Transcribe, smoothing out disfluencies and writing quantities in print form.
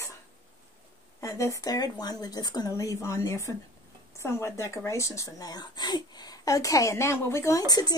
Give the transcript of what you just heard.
And this third one we're just going to leave on there for somewhat decorations for now. Okay, and now what we're going to do